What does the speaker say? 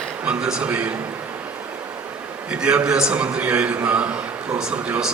മന്ത്രിസഭയിൽ വിദ്യാഭ്യാസ മന്ത്രിയായിരുന്ന പ്രൊഫസർ ജോസഫ്.